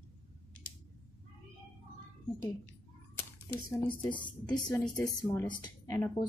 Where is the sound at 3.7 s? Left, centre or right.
Centre.